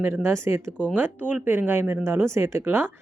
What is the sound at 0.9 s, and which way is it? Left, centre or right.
A woman's voice, right.